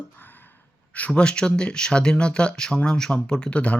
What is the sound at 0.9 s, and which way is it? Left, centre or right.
Speech, left.